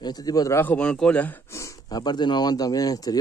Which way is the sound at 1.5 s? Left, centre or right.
Left.